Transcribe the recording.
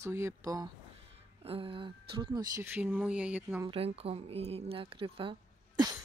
Bo trudno się filmuje jedną ręką i nagrywa.